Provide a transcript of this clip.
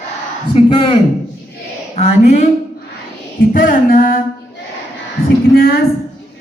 शिकेल आणि इतरांना शिकण्यास.